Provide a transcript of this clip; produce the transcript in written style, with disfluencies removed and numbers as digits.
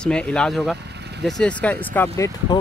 इसमें इलाज होगा। जैसे इसका अपडेट हो।